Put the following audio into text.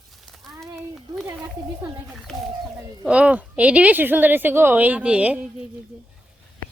আর এই দুইটা গাছে বিছান দেখা দিচ্ছে সাদা। ও, এইটি বেশি সুন্দর হয়েছে গো, এই যে। এই যে।